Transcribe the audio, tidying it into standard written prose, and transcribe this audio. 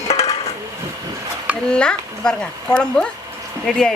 எல்லாம் பாருங்க, குழம்பு ரெடி ஆகிடுச்சு.